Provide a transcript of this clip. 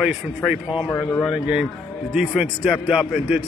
Plays from Trey Palmer in the running game. The defense stepped up and did.